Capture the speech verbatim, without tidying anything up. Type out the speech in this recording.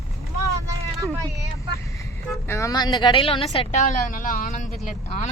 ஆமாம், இந்த கடையில் ஒன்றும் செட் ஆகல. அதனால ஆனந்தில் ஆனந்த்.